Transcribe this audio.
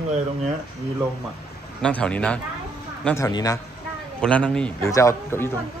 เลยตรงเนี้ยมีลมอ่ะ นั่งแถวนี้นะ นั่งแถวนี้นะ คนละนั่งนี่ หรือจะเอาเก้าอี้ตรง